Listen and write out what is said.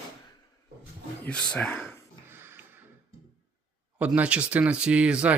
І все. Одна частина цієї.